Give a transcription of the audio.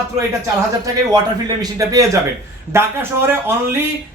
মাত্র এটা 4000 টাকায় ওয়াটার ফিল্টার মেশিনটা পেয়ে যাবেন। ঢাকা শহরে অনলি।